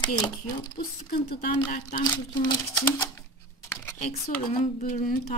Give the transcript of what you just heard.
Gerekiyor. Bu sıkıntıdan, dertten kurtulmak için Exora'nın bu ürünü.